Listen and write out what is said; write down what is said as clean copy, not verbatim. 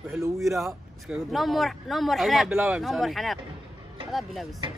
Wixii lagu yiraaho iskaga No more, no more. Xanaaq. Adigaa bilaabaya mise aniga? No more xanaaq. Adaa bilaabaysa.